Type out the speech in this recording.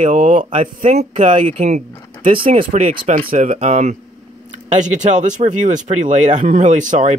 I think you can... This thing is pretty expensive. As you can tell, this review is pretty late. I'm really sorry.